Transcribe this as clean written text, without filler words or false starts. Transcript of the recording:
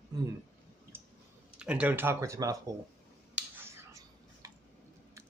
And don't talk with your mouth full.